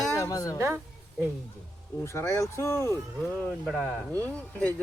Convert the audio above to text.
না, এই যে। ও সারাই আলছু। রুন বড়া। এই যে।